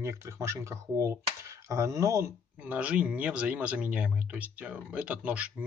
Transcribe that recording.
Некоторых машинках Wahl, но ножи не взаимозаменяемые. То есть этот нож